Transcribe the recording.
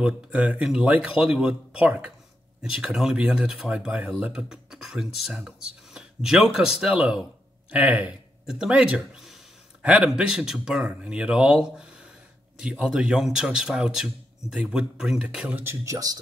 In Lake Hollywood Park, and she could only be identified by her leopard print sandals. Joe Costello, hey, it's the Major, had ambition to burn, and yet all the other Young Turks vowed they would bring the killer to justice.